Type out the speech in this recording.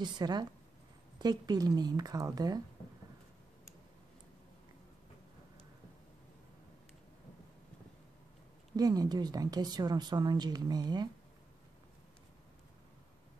Sıra tek bir ilmeğim kaldı. Gene düzden kesiyorum sonuncu ilmeği.